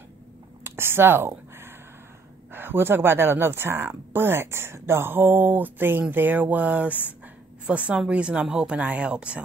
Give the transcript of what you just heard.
So we'll talk about that another time. But the whole thing there was, for some reason, I'm hoping I helped him.